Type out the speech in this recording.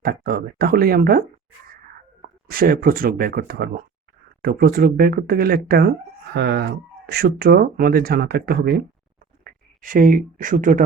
থাকতে হবে, তাহলেই আমরা সে প্রচুরক বের করতে পারবো। তো প্রচুরক বের করতে গেলে একটা সূত্র আমাদের জানা থাকতে হবে। সেই সূত্রটা।